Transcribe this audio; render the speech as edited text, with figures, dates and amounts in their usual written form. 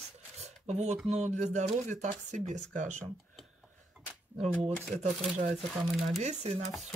Вот, но для здоровья так себе, скажем. Вот, это отражается там и на весе, и на все.